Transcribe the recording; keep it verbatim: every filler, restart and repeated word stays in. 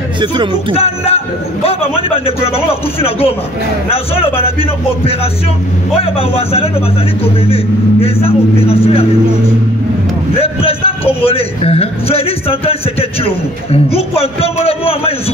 Surtout na mutu. Kanda oyo bamoni bandeko na bango bakufi na Goma. Nazoloba na bino, opération oyo bawazalendo bazali komener eza opération ya revanche. Le président congolais Félix Antoine Tshisekedi Tshilombo, mukwa ntombolo mwa.